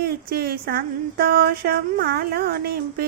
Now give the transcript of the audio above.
ఇచ్చి సంతోషం మాలో నింపి.